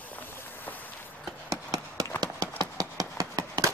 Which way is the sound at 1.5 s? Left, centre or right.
Right.